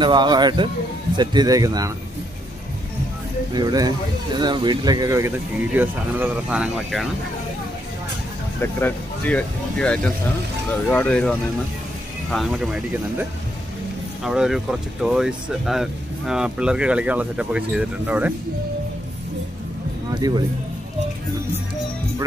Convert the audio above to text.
ഭാഗമായിട്ട് സെറ്റ് ചെയ്തേക്കുന്നതാണ്. ഇവിടെ വീട്ടിലേക്കൊക്കെ വെക്കുന്ന ക്യൂരിയോസ് അങ്ങനത്തെ കുറേ സാധനങ്ങളൊക്കെയാണ്. ഡെക്കറേറ്റീവ് ഐറ്റംസാണ്. ഇവിടെ ഒരുപാട് പേര് വന്ന് നിന്ന് സാധനങ്ങളൊക്കെ മേടിക്കുന്നുണ്ട്. അവിടെ ഒരു കുറച്ച് ടോയ്സ് പിള്ളേർക്ക് കളിക്കാനുള്ള സെറ്റപ്പൊക്കെ ചെയ്തിട്ടുണ്ട് അവിടെ. അടിപൊളി. ഇവിടെ.